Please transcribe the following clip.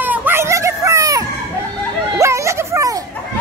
Wait, look at Fred. Wait, look at Fred.